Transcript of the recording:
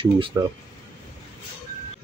Shoes now.